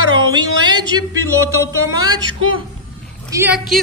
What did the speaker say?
Farol em LED, piloto automático. E aqui